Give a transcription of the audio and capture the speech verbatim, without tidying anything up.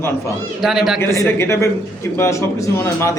Confirm. ডানে ডাকতেছে। এটা গেটআপে কিংবা সবকিছু মনে হয় মাদি।